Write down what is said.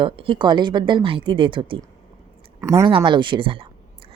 ही कॉलेजबद्दल माहिती देत होती, म्हणून आम्हाला उशीर झाला.